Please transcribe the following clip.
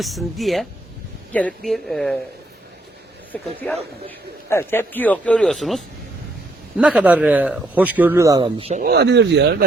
Diye gelip bir sıkıntı yaratmamış. Evet, tepki yok, görüyorsunuz. Ne kadar hoşgörülü davranmışlar. Olabilir diyor.